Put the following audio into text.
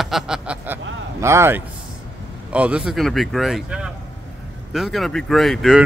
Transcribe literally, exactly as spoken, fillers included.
Nice. Oh, this is gonna be great. This is gonna be great, dude.